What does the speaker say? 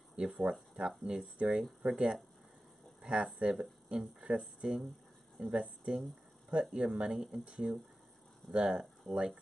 Your fourth top news story, forget passive investing. Put your money into the likes.